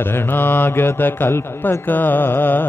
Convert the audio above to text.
ശരണാഗത Kalpaka.